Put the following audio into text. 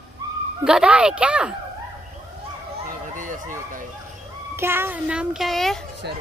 गधा है क्या? हाँ, गधे जैसे ही होता है। क्या नाम क्या है?